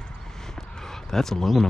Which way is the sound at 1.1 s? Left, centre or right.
Centre.